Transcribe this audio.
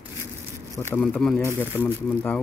Buat teman-teman ya, biar teman-teman tahu.